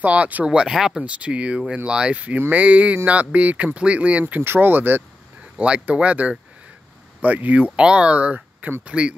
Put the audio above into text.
Thoughts or what happens to you in life. You may not be completely in control of it, like the weather, but you are completely.